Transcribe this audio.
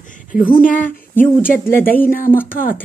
هنا يوجد لدينا مقاطع.